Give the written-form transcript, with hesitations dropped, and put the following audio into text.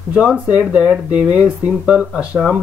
John said that they were simple Assam.